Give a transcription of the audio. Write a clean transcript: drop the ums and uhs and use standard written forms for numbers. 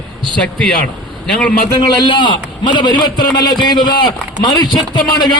ശക്തിയാണ്. ഞങ്ങൾ മതങ്ങളല്ല, മതപരിവർത്തനമല്ല ചെയ്യുന്നത്, മനുഷ്യത്വമാണ്.